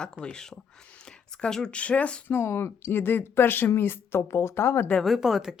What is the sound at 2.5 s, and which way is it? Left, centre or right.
Speech, left.